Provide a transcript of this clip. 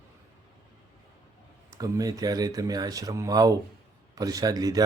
ગમે ત્યારે તમે આશ્રમમાં આવો, પ્રસાદ લીધા.